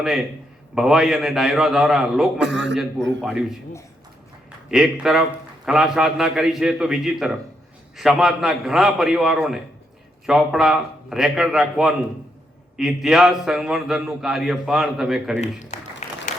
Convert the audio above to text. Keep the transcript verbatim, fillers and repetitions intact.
અને ભવાઈ અને ડાયરા દ્વારા લોક મનોરંજન પૂરું પાડ્યું છે. એક તરફ કલા સાધના કરી છે તો બીજી તરફ સમાજના ઘણા પરિવારોને ચોપડા રેકર્ડ રાખવાનું, ઇતિહાસ સંવર્ધનનું કાર્ય પણ તમે કર્યું છે.